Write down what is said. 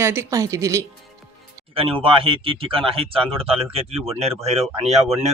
अधिक माहिती दिली. ठिकाणी उभा आहे ते ठिकाण आहे चांदवड तालुक्यातील वडनेर भैरव आणि या वडनेर.